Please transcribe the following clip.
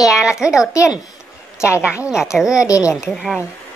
Trẻ là thứ đầu tiên, trai gái là thứ đi liền thứ hai.